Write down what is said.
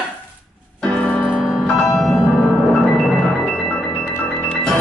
(no speech)